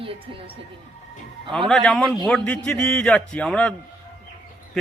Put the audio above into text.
আমরা যেমন ভোট দিচ্ছি, দিয়েই যাচ্ছি আমরা।